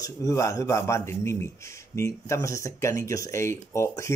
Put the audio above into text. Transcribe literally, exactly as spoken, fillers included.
Hyvä, hyvä bändin nimi. Niin tämmöisestäkään, niin jos ei ole.